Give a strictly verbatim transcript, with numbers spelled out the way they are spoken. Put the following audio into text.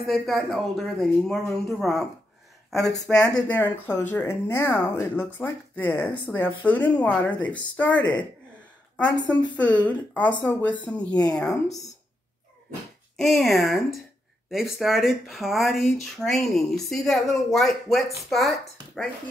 They've gotten older, they need more room to romp. I've expanded their enclosure and now it looks like this. So they have food and water. They've started on some food, also with some yams. And they've started potty training. You see that little white wet spot right here?